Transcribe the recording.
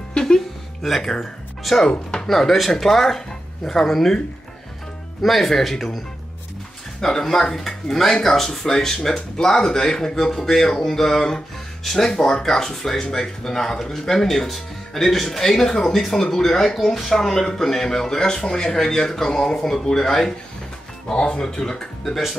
Lekker. Zo, nou deze zijn klaar. Dan gaan we nu mijn versie doen. Nou, dan maak ik mijn kaassoufflés met bladerdeeg. En ik wil proberen om de snackbar kaassoufflés een beetje te benaderen. Dus ik ben benieuwd. En dit is het enige wat niet van de boerderij komt, samen met het paneermeel. De rest van de ingrediënten komen allemaal van de boerderij. Behalve natuurlijk de beste